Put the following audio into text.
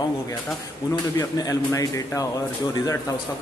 हो गया था, उन्होंने भी अपने एलुमनाई डेटा और जो रिजल्ट था उसका।